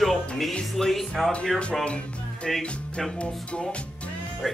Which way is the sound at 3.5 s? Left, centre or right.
Left.